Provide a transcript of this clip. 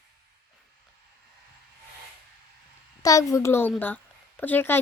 Tak wygląda. Poczekaj.